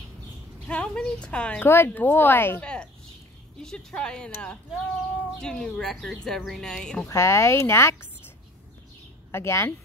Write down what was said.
How many times? Good boy. You should try and do new records every night. Okay, next. Again.